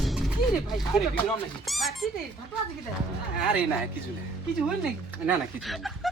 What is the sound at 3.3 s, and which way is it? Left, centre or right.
Speech, centre.